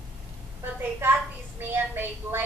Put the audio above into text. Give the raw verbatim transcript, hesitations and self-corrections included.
But they've got these man-made lakes.